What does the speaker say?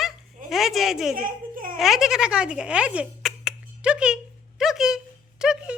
এই যে, এই যে, এই যে, এইদিকে দেখো, এইদিকে, এই যে টুকি টুকি টুকি।